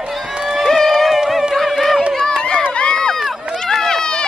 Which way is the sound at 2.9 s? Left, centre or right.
Left.